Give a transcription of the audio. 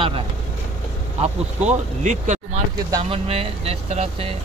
रहा है, आप उसको लिख कर कुमार के दामन में जिस तरह से।